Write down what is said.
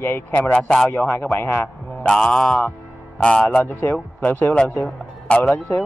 Dây camera sau vô ha các bạn ha. Đó. À, lên chút xíu, lên chút xíu, lên chút xíu. Ừ, lên chút xíu.